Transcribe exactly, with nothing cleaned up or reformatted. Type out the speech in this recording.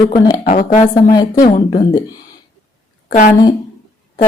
ఎదుర్కొనే అవకాశం అయితే ఉంటుంది. కానీ.